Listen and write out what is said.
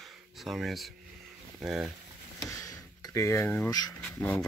Samiec kryje już. Mam.